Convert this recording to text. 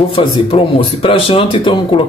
Vou fazer para almoço e para janta, então vamos colocar.